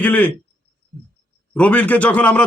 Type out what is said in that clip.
গেলি রবিলকে যখন আমরা।